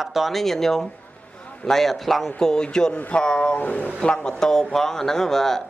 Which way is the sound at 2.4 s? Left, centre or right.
Centre.